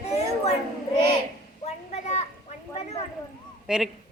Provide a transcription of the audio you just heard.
1 9 9 1.